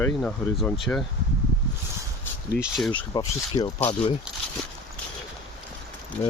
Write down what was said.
Na horyzoncie. Liście już chyba wszystkie opadły.